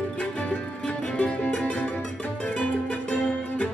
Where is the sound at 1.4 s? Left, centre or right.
Left.